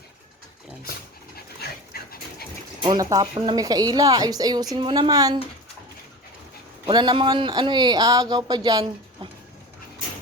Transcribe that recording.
Yan. Oh, natapon na, Mikaela. Ayos-ayusin mo naman. Wala na mga ano eh, aagaw pa dyan.